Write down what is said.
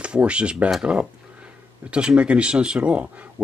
Force this back up. It doesn't make any sense at all.